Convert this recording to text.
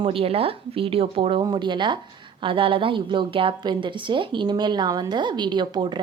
முடியலை, வீடியோ போடவும் முடியலை. அதால் தான் இவ்வளோ கேப் வந்துடுச்சு. இனிமேல் நான் வந்து வீடியோ போடுறேன்.